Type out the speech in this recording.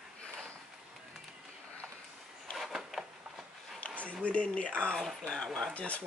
See, we didn't need all the flour. I just